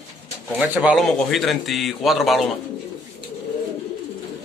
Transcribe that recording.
Con este palomo cogí 34 palomas.